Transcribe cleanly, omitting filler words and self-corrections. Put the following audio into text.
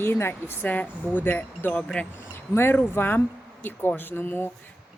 І все буде добре. Миру вам і кожному.